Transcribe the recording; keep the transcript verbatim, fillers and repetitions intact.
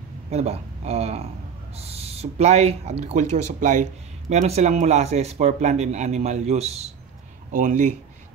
Ano ba? Uh, supply, agriculture supply, meron silang molasses for plant and animal use only.